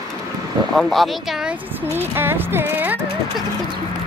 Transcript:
Hey guys, it's me, Ashton.